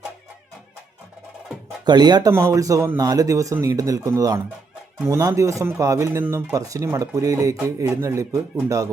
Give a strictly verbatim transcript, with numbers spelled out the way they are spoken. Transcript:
കളിയാട്ട മഹോത്സവം നാല് ദിവസം നീണ്ടു നിൽക്കുന്നതാണ്. മൂന്നാം ദിവസം കാവിൽ നിന്നും പറശ്ശിനി മടപ്പുരയിലേക്ക് എഴുന്നള്ളിപ്പ് ഉണ്ടാകും.